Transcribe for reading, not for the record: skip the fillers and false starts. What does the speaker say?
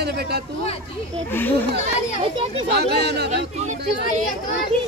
बेटा तू।